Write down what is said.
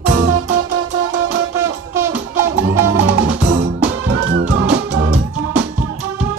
(no speech)